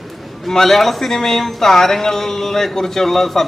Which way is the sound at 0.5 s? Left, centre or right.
Centre.